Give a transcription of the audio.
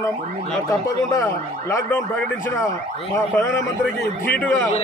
మరి తప్పకుండా లాక్డౌన్ ప్రకటించిన మా ప్రధానమంత్రికి ధీటుగా.